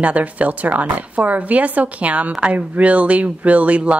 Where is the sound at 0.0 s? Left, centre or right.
Right.